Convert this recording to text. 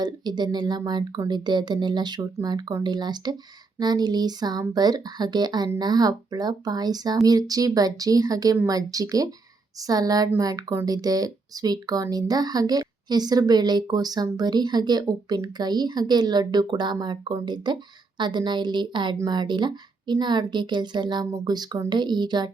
ಇದನ್ನೆಲ್ಲ ಮಾಡ್ಕೊಂಡಿದ್ದೆ, ಅದನ್ನೆಲ್ಲ ಶೂಟ್ ಮಾಡ್ಕೊಂಡಿಲ್ಲ ಅಷ್ಟೆ. ನಾನಿಲ್ಲಿ ಸಾಂಬಾರು, ಹಾಗೆ ಅನ್ನ, ಹಪ್ಪಳ, ಪಾಯಸ, ಮಿರ್ಚಿ ಬಜ್ಜಿ, ಹಾಗೆ ಮಜ್ಜಿಗೆ, ಸಲಾಡ್ ಮಾಡಿಕೊಂಡಿದ್ದೆ ಸ್ವೀಟ್ ಕಾರ್ನಿಂದ, ಹಾಗೆ ಹೆಸರುಬೇಳೆ ಕೋಸಂಬರಿ, ಹಾಗೆ ಉಪ್ಪಿನಕಾಯಿ, ಹಾಗೆ ಲಡ್ಡು ಕೂಡ ಮಾಡಿಕೊಂಡಿದ್ದೆ. ಅದನ್ನು ಇಲ್ಲಿ ಆ್ಯಡ್ ಮಾಡಿಲ್ಲ. ಇನ್ನು ಅಡುಗೆ ಕೆಲಸ ಎಲ್ಲ ಮುಗಿಸ್ಕೊಂಡೆ. ಈಗ.